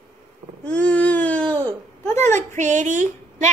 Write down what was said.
Ooh, don't that look pretty? Now,